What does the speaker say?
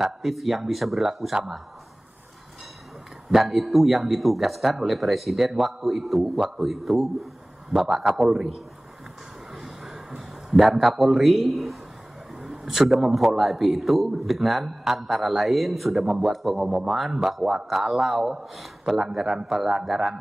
Yang bisa berlaku sama. Dan itu yang ditugaskan oleh Presiden waktu itu Bapak Kapolri. Dan Kapolri sudah memfollow up itu dengan antara lain sudah membuat pengumuman bahwa kalau pelanggaran-pelanggaran.